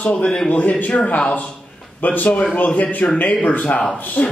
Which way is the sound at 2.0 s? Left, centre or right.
Left.